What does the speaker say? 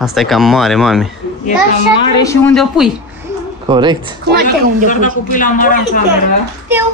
Asta e cam mare, mami. E cam mare și unde o pui? Corect. Cum adică unde o pui? Doar dacă o pui la Mara în cameră.